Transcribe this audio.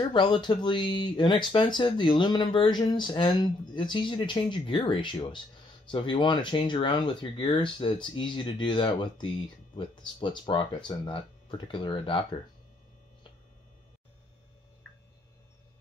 They're relatively inexpensive, the aluminum versions, and it's easy to change your gear ratios. So if you want to change around with your gears, it's easy to do that with the split sprockets and that particular adapter.